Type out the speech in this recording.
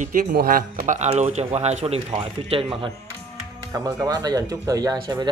Chi tiết mua hàng, các bác alo cho em qua hai số điện thoại phía trên màn hình. Cảm ơn các bác đã dành chút thời gian xem video.